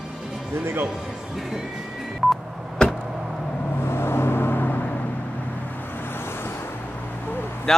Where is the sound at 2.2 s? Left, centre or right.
Centre.